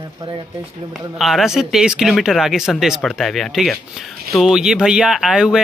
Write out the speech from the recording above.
पड़ेगा 23 किलोमीटर। आरा से 23 किलोमीटर आगे संदेश पड़ता है भैया, ठीक है। तो ये भैया आए हुए।